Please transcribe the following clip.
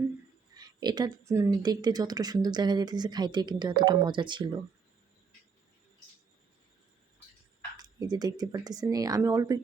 এটা দেখতে যতটা সুন্দর দেখা যাইতেছে, খাইতে কিন্তু এতটা মজা ছিল। এই যে দেখতে পারতেছেন, আমি অল্প।